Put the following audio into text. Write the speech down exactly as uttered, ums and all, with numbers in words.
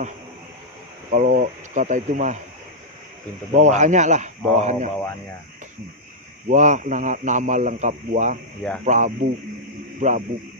Kalau kata itu mah Pintu gerbang. Bawahannya lah, bawahannya. Oh, bawahannya. Gua nama, nama lengkap gua Ya. Prabu Prabu.